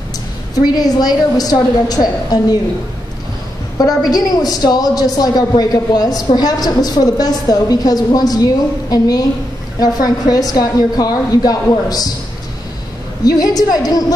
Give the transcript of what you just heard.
3 days later, we started our trip anew. But our beginning was stalled, just like our breakup was. Perhaps it was for the best, though, because once you and me and our friend Chris got in your car, you got worse. You hinted I didn't